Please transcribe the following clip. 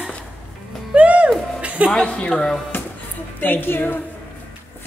Woo! My hero. Thank you.